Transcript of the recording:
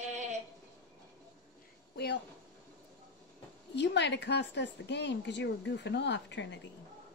Well, you might have cost us the game because you were goofing off, Trinity.